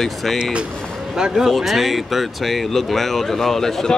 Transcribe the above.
16, 14, 13, Look Lounge and all that shit.